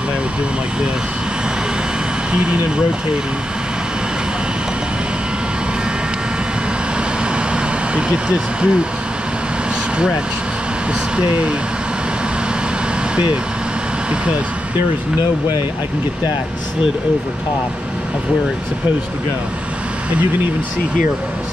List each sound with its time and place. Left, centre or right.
2.3 s speech: right
7.5 s vehicle: right
9.9 s speech: right
13.1 s speech: right